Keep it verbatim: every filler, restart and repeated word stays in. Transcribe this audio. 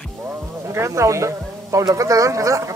Kayaknya terlalu de- terlalu dekat ya kita.